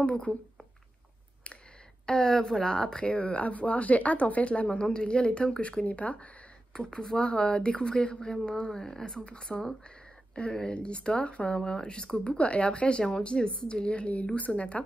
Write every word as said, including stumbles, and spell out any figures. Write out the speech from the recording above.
Beaucoup. Euh, voilà, après, euh, à voir. J'ai hâte en fait là maintenant de lire les tomes que je connais pas pour pouvoir euh, découvrir vraiment euh, à cent pour cent euh, l'histoire, enfin jusqu'au bout quoi. Et après j'ai envie aussi de lire les Loups Sonata.